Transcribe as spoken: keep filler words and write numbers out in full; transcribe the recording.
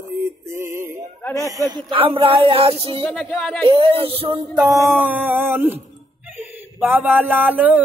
আমরা আসি এই সুলতান বাবা লাল।